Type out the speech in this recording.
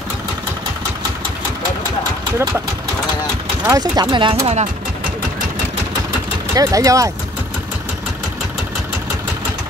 Cái đúp. Thôi số chậm này nè, cái này nè. Cái đẩy vô rồi.